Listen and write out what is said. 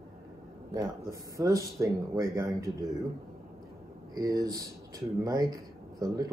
Now, the first thing we're going to do is to make the little